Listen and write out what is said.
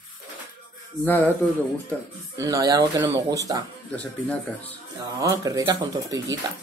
Nada, todo te gusta. No, hay algo que no me gusta. Las espinacas. No, qué ricas con tortillita.